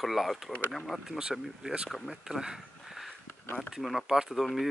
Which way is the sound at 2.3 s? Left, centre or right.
Right.